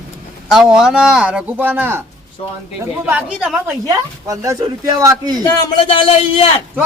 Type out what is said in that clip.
આ ઓના રઘુપાના. શાંતિ. રઘુ, બાકી તમારા પૈસા? 1500 રૂપિયા બાકી. ના, હમણાં જ આલે યાર.